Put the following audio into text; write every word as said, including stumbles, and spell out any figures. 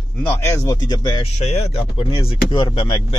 Na, ez volt így a belseje, de akkor nézzük körbe meg be.